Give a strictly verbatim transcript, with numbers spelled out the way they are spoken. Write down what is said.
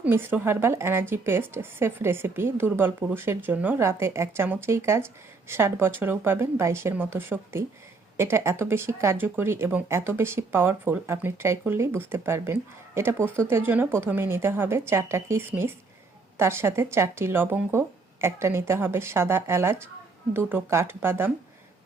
Mishra herbal energy paste safe recipe, দুর্বল পুরুষের জন্য রাতে এক চামচেই কাজ, ষাট বছরেও পাবেন বাইশের মতো শক্তি। এটা এত বেশি কার্যকরী এবং এত বেশি পাওয়ারফুল, আপনি ট্রাই করলেই বুঝতে পারবেন। এটা প্রস্তুতের জন্য প্রথমে নিতে হবে চারটা কিশমিশ, তার সাথে চারটি লবঙ্গ, একটা নিতে হবে সাদা এলাচ, দুটো কাঠবাদাম।